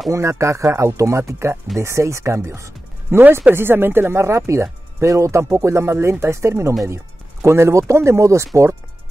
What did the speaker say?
Una caja automática de 6 cambios. No es precisamente la más rápida, pero tampoco es la más lenta, es término medio. Con el botón de modo Sport,